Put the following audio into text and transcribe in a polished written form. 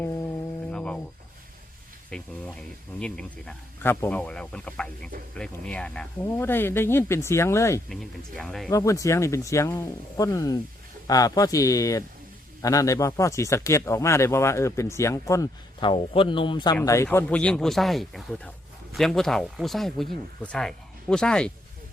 เพิ่นมาเว้าใส่หูให้หูยินจังซี่นะ ครับผม เว้าแล้วเพิ่นก็ไปจังซี่เลยหูเมียนะ โอ้ได้ยินเป็นเสียงเลย ได้ยินเป็นเสียงเลย ว่าเพื่อนเสียงนี่เป็นเสียงคนพ่อสีอันนั้นได้บ่พ่อสีสะเก็ตออกมาได้บ่ว่าเออเป็นเสียงคนเฒ่าคนหนุ่มซ้ำไหนคนผู้หญิงผู้ชาย เสียงผู้เฒ่า เสียงผู้เฒ่าผู้ชายผู้หญิง ผู้ชาย ผู้ชาย